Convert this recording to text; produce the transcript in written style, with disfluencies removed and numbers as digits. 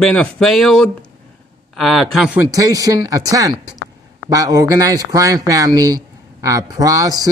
Been a failed confrontation attempt by organized crime family